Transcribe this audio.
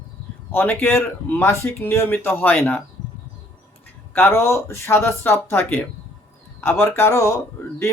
অনেকের মাসিক নিয়মিত হয় না, কারো সাদা স্রাব থাকে, আবার কারো ডিম।